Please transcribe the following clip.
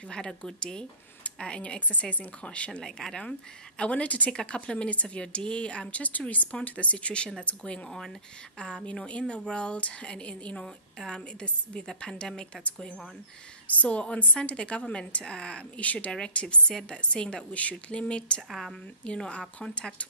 You've had a good day and you're exercising caution like Adam. I wanted to take a couple of minutes of your day just to respond to the situation that's going on, in the world and in, this with the pandemic that's going on. So on Sunday, the government issued directives saying that we should limit, our contact.